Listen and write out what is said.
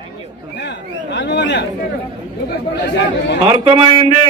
అర్థమైంది.